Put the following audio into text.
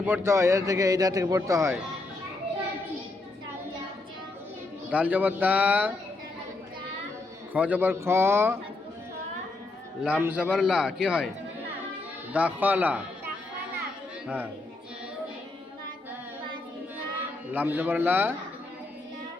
পড়তে হয়, এর থেকে এই ধার থেকে পড়তে হয়। দাল জবর দা, খ জবর খ, লাম জবর লা, কি হয়? দাখলা। হ্যাঁ, লাম জবর লা।